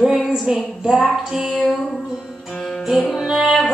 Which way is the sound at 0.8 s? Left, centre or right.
Centre.